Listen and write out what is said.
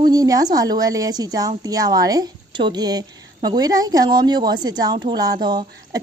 ကူညီများစွာလိုအပ်လျက်ရှိကြောင်းသိရပါသည်။ ထို့ပြင် မကွေးတိုင်းဂန့်ဂေါမြို့ပေါ်စစ်ကြောင်းထိုးလာသောအ